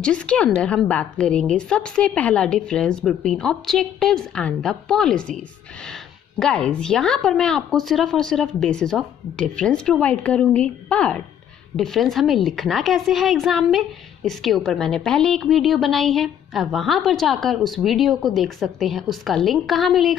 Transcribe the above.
जिसके अंदर हम बात करेंगे सबसे पहला difference between objectives and the policies. Guys, यहाँ पर मैं आपको सिर्फ और सिर्फ basis of difference provide करूँगी, बट डिफरेंस हमें लिखना कैसे है एग्जाम में, इसके ऊपर मैंने पहले एक वीडियो बनाई है, आप वहाँ पर जाकर उस वीडियो को देख सकते हैं। उसका लिंक कहाँ मिलेगा?